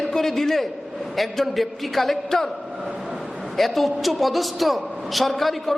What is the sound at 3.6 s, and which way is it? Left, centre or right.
A woman's voice, centre.